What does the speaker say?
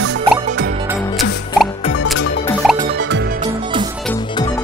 (no speech)